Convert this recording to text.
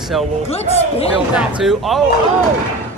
So we'll film that too. Oh!